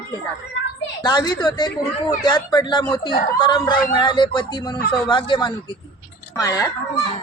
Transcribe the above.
लावीत होते कुंकू, त्यात पडला मोती, तुकारामराव मिळाले पती, म्हणून सौभाग्य मानू किती. माळ्यात.